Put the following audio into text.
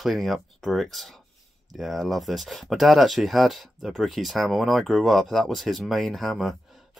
Cleaning up bricks. Yeah, I love this. My dad actually had a Brickeys hammer. When I grew up, that was his main hammer.